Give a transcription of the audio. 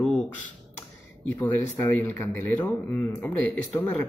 Lux y poder estar ahí en el candelero. Hombre, esto me